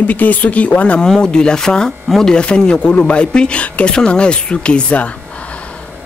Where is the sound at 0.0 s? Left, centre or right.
Left.